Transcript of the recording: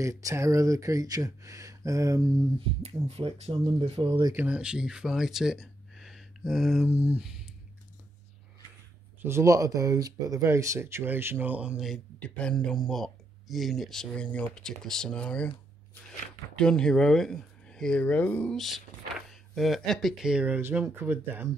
Terror the creature inflicts on them before they can actually fight it. So there's a lot of those, but they're very situational and they depend on what units are in your particular scenario. Done heroic heroes. Epic heroes, we haven't covered them.